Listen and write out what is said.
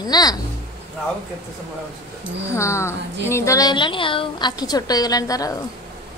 ନା? ଆଉ କେତେ ସମୟ? ହଁ, ନିଦ ଲାଗିଲାଣି ଆଉ ଆଖି ଛୋଟ ହେଇଗଲାଣି ତାର ଆଉ।